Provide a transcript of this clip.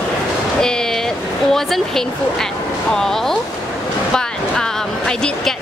It wasn't painful at all, but I did get